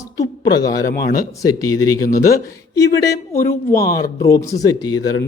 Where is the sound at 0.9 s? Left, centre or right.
Left.